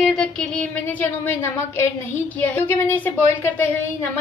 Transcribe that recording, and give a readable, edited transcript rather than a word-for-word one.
देर तक के लिए मैंने चनों में नमक ऐड नहीं किया है, क्योंकि मैंने इसे बॉईल करते हुए ही नमक।